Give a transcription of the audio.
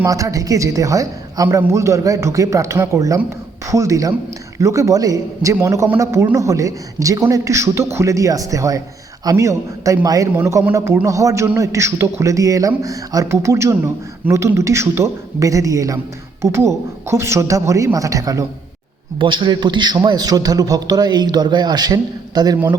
মাথা ঢেকে যেতে হয়। আমরা মূল দরগায় ঢুকে প্রার্থনা করলাম, ফুল দিলাম। লোকে বলে যে মনোকামনা পূর্ণ হলে যে কোনো একটি সুতো খুলে দিয়ে আসতে হয়। আমিও তাই মায়ের মনোকামনা পূর্ণ হওয়ার জন্য একটি সুতো খুলে দিয়ে এলাম আর পুপুর জন্য নতুন দুটি সুতো বেঁধে দিয়ে এলাম। পুপুও খুব শ্রদ্ধা ভরেই মাথা ঠেকালো। বছরের প্রতি সময় শ্রদ্ধালু ভক্তরা এই দরগায় আসেন, তাদের।